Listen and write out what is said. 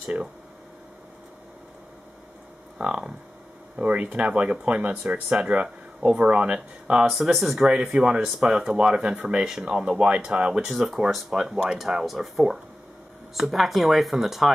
To. Or you can have like appointments or etc. over on it. So this is great if you want to display like a lot of information on the wide tile, which is of course what wide tiles are for. So backing away from the tile.